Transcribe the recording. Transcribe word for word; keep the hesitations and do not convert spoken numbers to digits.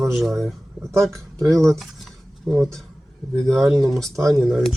А так, прилад от, в ідеальному стані, навіть.